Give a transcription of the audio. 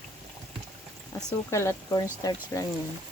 Asukal at cornstarch lang yan.